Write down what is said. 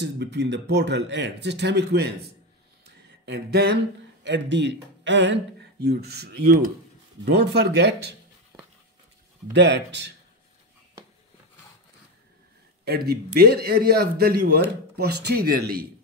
Between the portal and systemic veins. And then at the end, you don't forget that at the bare area of the liver posteriorly.